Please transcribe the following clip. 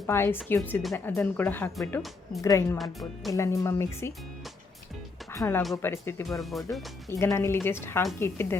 Ice cubes ಇದ್ದರೆ ಅದನ್ನು ಕೂಡ ಹಾಕಿಬಿಟ್ಟು ಗ್ರೈಂಡ್ ಮಾಡ್ಬೋದು. ಇಲ್ಲ ನಿಮ್ಮ ಮಿಕ್ಸಿ ಹಾಳಾಗೋ ಪರಿಸ್ಥಿತಿ ಬರ್ಬೋದು. ಈಗ ನಾನಿಲ್ಲಿ ಜಸ್ಟ್ ಹಾಕಿ ಇಟ್ಟಿದ್ದೇನೆ.